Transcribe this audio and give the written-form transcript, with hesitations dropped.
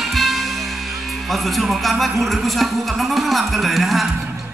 เข้าสู่ช่วงของการไหว้ครูหรือบูชาครูกับน้องๆนางรำกันเลยนะฮะ